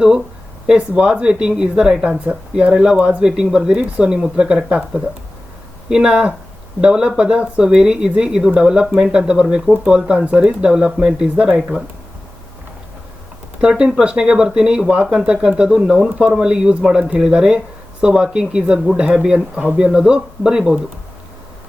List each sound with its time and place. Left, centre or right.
0.7 s speech: centre
5.9 s speech: centre
13.6 s speech: centre